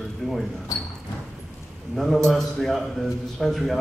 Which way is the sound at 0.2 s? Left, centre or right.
Centre.